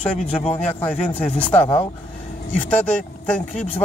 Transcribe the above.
Przebić, żeby on jak najwięcej wystawał i wtedy ten klips.